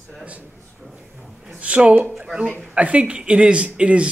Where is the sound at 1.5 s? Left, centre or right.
Right.